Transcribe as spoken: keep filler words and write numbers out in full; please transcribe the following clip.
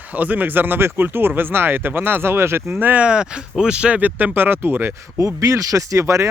Озимих зернових культур, ви знаєте, вона залежить не лише від температури. У більшості варіантів.